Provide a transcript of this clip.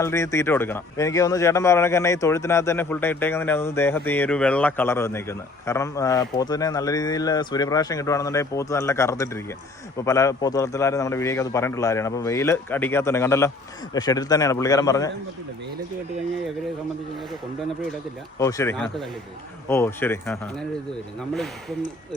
നല്ല രീതിയിൽ തീറ്റ കൊടുക്കണം. എനിക്ക് തോന്നുന്നു ചേട്ടൻ പറഞ്ഞ തന്നെ ഈ തൊഴുത്തിനകത്ത് തന്നെ ഫുൾ ടൈം ഇട്ടേക്കുന്നതിന് അതൊന്ന് ദേഹത്ത് ഈ ഒരു വെള്ള കളർ വന്നേക്കുന്നത്. കാരണം പോത്തിനെ നല്ല രീതിയിൽ സൂര്യപ്രകാശം കിട്ടുവാണെന്നുണ്ടെങ്കിൽ പോത്ത് നല്ല കറുത്തിട്ടിരിക്കുക. ഇപ്പോൾ പല പോത്ത് വളർത്തലാരും നമ്മുടെ വീഡിയോക്ക് അത് പറഞ്ഞിട്ടുള്ള കാര്യമാണ്. അപ്പോൾ വെയിൽ അടിക്കാത്തതുണ്ട് കണ്ടല്ലോ, ഷെഡിൽ തന്നെയാണ് പുള്ളിക്കാരൻ പറഞ്ഞ്. പറ്റില്ല. വെയിലത്ത് വിട്ട് കഴിഞ്ഞാൽ ഇവരെ സംബന്ധിച്ച് കൊണ്ടുവന്നപ്പോഴും ഇടത്തില്ല. ഓ ശരി. നാക്ക് തള്ളിപ്പോകും. ഓ ശരി. ആ. അങ്ങനെ ഒരു ഇത് വരും. നമ്മളിപ്പം.